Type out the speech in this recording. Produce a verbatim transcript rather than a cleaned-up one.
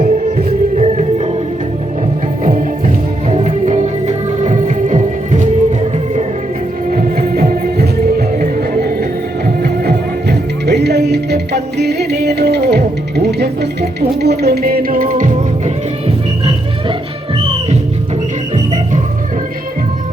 పెళ్ళైతే పందిరి నేను, పూజకొస్తే పువ్వును నేను.